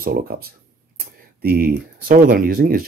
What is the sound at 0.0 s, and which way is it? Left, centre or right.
Speech, right.